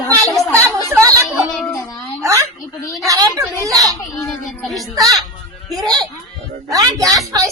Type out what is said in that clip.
ఇస్తా ముసలోళ్ళకు. కరెంటు బిల్లే ఇస్తా, గ్యాస్.